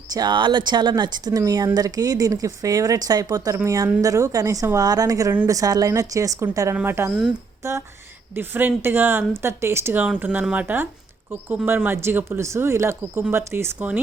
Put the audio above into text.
చాలా చాలా నచ్చుతుంది మీ అందరికీ. దీనికి ఫేవరెట్స్ అయిపోతారు మీ అందరూ. కనీసం వారానికి 2 సార్లు అయినా చేసుకుంటారనమాట. అంత డిఫరెంట్గా అంత టేస్ట్గా ఉంటుందన్నమాట కుకుంబర్ మజ్జిగ పులుసు. ఇలా కుకుంబర్ తీసుకొని.